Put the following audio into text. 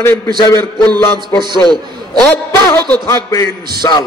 MP সাহেবের কল্যাণ স্পর্শ অব্যাহত থাকবে ইনশাআল্লাহ।